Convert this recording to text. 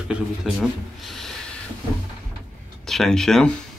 Żeby tego. Trzęsie.